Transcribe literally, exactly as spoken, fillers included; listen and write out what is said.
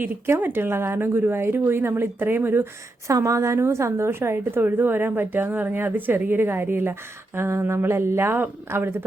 ഇരിക്കാൻ പറ്റില്ല. കാരണം ഗുരുവായൂർ പോയി നമ്മൾ ഇത്രയും ഒരു സമാധാനവും സന്തോഷമായിട്ട് തൊഴുതു പോരാൻ പറ്റുക എന്ന് പറഞ്ഞാൽ അത് ചെറിയൊരു കാര്യമില്ല. നമ്മളെല്ലാ അവിടുത്തെ.